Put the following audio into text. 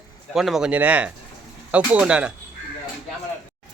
போடணுமா கொஞ்சனே? உப்பு கொண்டாண்ணா.